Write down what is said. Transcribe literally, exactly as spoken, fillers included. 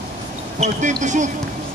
fourteen to shoot.